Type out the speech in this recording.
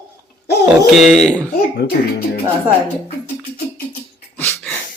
Okay. ആ, സാരമില്ല.